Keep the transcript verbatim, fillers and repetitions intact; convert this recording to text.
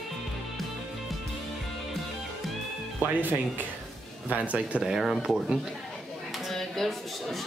Why do you think events like today are important? Uh, good for social.